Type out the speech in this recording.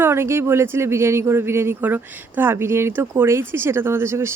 অনেকেই বলেছিলে বিরিয়ানি করো, বিরিয়ানি করো, তো হ্যাঁ বিরিয়ানি তো করেইছি, সেটা তোমাদের সঙ্গে।